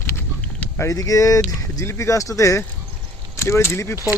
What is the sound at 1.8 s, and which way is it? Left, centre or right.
Speech, left.